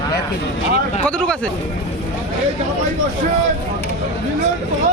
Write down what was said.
কতটুকু আছে?